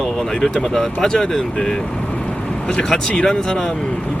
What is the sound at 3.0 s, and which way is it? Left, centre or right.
Speech, centre.